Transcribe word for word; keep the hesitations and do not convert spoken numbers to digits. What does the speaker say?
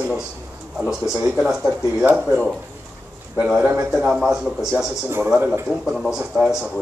Los, a los que se dedican a esta actividad, pero verdaderamente nada más lo que se hace es engordar el atún, pero no se está desarrollando.